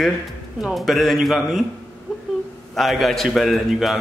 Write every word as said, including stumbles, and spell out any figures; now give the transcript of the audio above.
Good? No. Better than you got me? Mm-hmm. I got you better than you got